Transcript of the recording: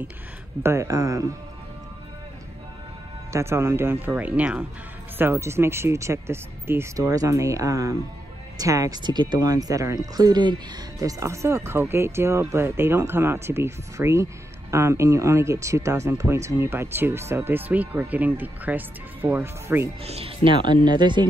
But that's all I'm doing for right now. So just make sure you check these stores on the tags to get the ones that are included. There's also a Colgate deal, but they don't come out to be free. And you only get 2,000 points when you buy two. So this week we're getting the Crest for free. Now, another thing